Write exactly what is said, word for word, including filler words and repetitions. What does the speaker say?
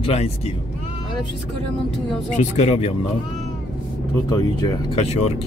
Czańskim. Ale wszystko remontują, zobacz. Wszystko robią, no. Tu to idzie kasiorki.